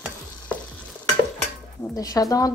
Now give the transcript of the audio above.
Vou deixar dar uma